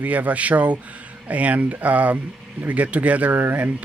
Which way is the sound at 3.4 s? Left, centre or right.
Right.